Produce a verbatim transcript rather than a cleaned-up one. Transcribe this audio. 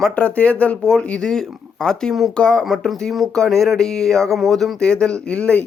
மற்ற தேர்தல் போல் இது அதிமுக மற்றும் திமுக நேரடியாக மோதும் தேர்தல் இல்லை.